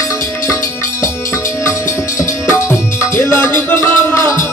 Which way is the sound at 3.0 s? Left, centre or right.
Left.